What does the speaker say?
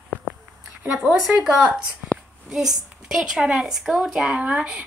And I've also got this picture I made at school, DIY.